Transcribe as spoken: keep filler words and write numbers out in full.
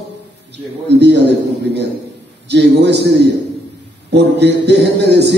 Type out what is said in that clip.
Llegó el día del cumplimiento. Llegó ese día. Porque déjenme decir.